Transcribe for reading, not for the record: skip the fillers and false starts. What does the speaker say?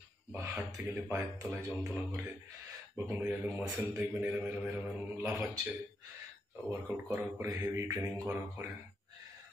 বা হাঁটতে গেলে পায়ের তলায় যন্ত্রণা করে, বা কোনো জায়গায় মাসেল দেখবেন এরম এরম এরম এরম লাফাচ্ছে ওয়ার্কআউট করার পরে, হেভি ট্রেনিং করার পরে।